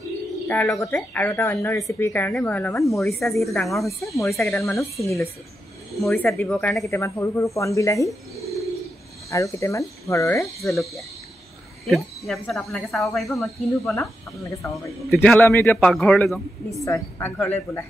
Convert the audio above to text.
তাৰ লগতে আৰু এটা অন্য ৰেচিপিৰ কাৰণে মই অলপমান মৰিচা, যিহেতু ডাঙৰ হৈছে, মৰিচা কেইডালমানো ছিঙি লৈছোঁ। মৰিচাত দিবৰ কাৰণে কেইটামান সৰু সৰু কণ বিলাহী আৰু কেইটামান ঘৰৰে জলকীয়া। ইয়াৰ পিছত আপোনালোকে চাব পাৰিব মই কিনো বনাওঁ, আপোনালোকে চাব পাৰিব। তেতিয়াহ'লে আমি এতিয়া পাকঘৰলৈ যাওঁ। নিশ্চয়, পাকঘৰলৈ ব'লা।